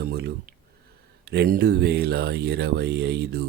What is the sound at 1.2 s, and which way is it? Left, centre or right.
Speech, right.